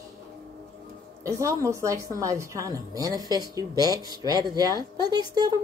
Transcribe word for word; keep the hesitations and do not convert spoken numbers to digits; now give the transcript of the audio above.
It's almost like somebody's trying to manifest you back, strategize, but they still the